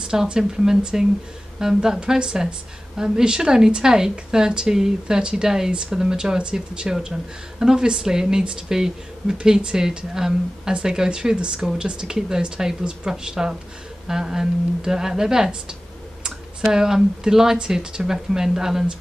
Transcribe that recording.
Start implementing that process. It should only take 30 days for the majority of the children, and obviously it needs to be repeated as they go through the school, just to keep those tables brushed up and at their best. So I'm delighted to recommend Alan's.